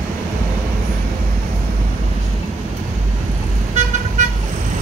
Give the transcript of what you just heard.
(no speech)